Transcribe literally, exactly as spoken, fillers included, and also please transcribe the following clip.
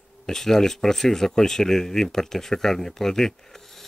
Начинали с простых, закончили импортные шикарные плоды.